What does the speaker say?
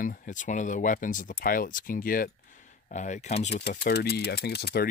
It's one of the weapons that the pilots can get. It comes with a 30, I think it's a 30.